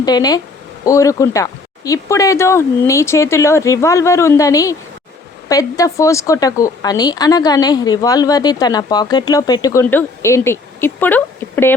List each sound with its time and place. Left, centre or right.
0.0 s speech: centre